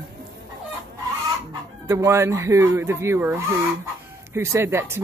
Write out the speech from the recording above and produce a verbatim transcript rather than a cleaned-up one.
The one who, the viewer who, who said that to